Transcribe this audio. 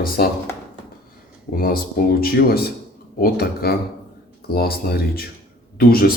Краса. У нас получилась отака класна річ. Дуже.